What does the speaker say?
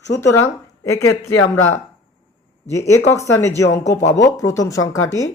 সুতরাং এক্ষেত্রে আমরা যে একক স্থানে যে অঙ্ক পাবো, প্রথম সংখ্যাটি।